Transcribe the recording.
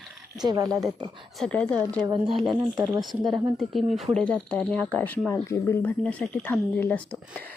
जेवायला देतो. सगळ्या जेवण झाल्यानंतर वसुंधरा म्हणते की मी पुढे जाते आणि आकाश मागे बिल भरण्यासाठी थांबलेला असतो.